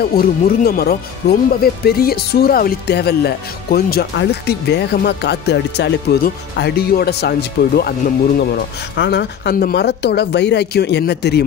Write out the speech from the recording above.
ஒரு முருங்கை மரம் ரொம்பவே பெரிய சூறாவளி தேவையில்லை, கொஞ்சம் அழுத்தி வேகமாக காற்று அடித்தாலே போதும், அடியோட சாஞ்சு போயிடும் அந்த முருங்கை மரம். ஆனால் அந்த மரத்தோட வைராக்கியம் என்ன தெரியுமா?